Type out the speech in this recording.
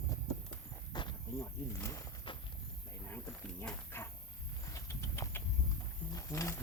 เอาแต่ยอดอีหลี ใบนางเป็นกินยากค่ะ